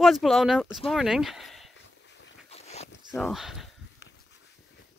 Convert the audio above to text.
Was blown out this morning. So.